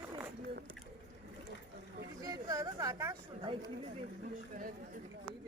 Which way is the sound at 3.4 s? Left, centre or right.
Right.